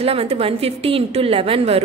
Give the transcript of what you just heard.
வந்து 150 இன்ட்டு 11 வரும்.